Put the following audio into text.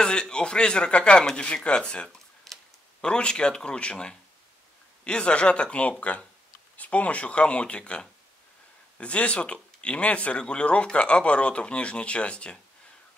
У фрезера какая модификация? Ручки откручены и зажата кнопка с помощью хомутика. Здесь вот имеется регулировка оборотов в нижней части.